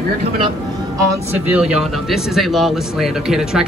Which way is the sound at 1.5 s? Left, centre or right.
Centre.